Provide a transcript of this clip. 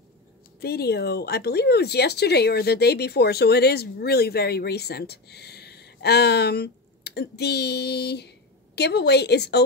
Video, I believe it was yesterday or the day before, so it is really very recent. The giveaway is